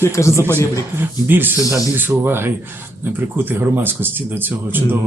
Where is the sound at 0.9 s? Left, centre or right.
Right.